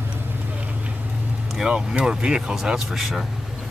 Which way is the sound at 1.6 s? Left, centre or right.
Centre.